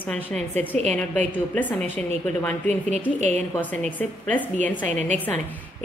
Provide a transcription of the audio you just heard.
Function അനുസരിച്ച് a naught by 2 plus summation equal to 1 to infinity a n cos n x plus b n sine n x ആണ്.